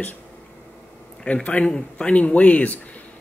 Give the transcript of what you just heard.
And finding ways.